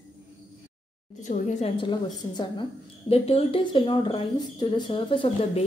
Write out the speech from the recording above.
ഇത് ചോദിക്കാൻ chance ഉള്ള questions ആണ്. The turtles will not rise to the surface of the bay.